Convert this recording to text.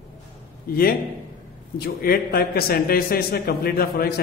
ये जो 8 टाइप के सेंटेंस है, इसमें complete the following.